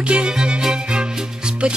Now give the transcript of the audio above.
С.